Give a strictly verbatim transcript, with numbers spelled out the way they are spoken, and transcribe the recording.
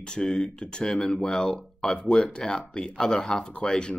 To determine, well, I've worked out the other half equation.